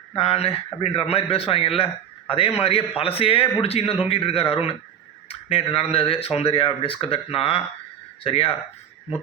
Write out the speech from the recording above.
நான் அப்படின்ற மாதிரி பேசுவாங்கல்ல, அதே மாதிரியே பழசையே பிடிச்சி இன்னும் தொங்கிட்டு இருக்கார் அருண். நேற்று நடந்தது சௌந்தர்யா டெஸ்க்கு தட்டினா சரியா.